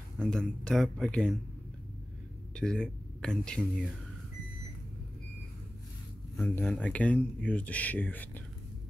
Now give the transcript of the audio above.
And then tap again to the continue, and then again use the shift.